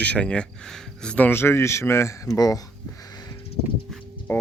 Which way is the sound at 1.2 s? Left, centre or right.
Left.